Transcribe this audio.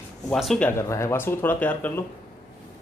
वासु क्या कर रहा है? वासु को थोड़ा प्यार कर लो।